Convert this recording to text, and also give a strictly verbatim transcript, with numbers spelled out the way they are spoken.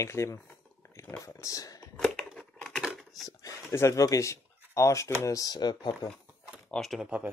Einkleben. Gegebenenfalls. So. Ist halt wirklich arschdünnes äh, Pappe. Arschdünne Pappe.